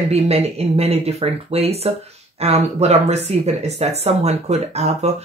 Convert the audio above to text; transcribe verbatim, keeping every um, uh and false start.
Be many in many different ways. Um, what I'm receiving is that someone could have